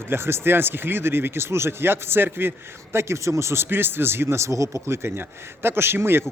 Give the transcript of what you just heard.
Для християнських лідерів, які служать як в церкві, так і в цьому суспільстві згідно свого покликання. Також і ми, як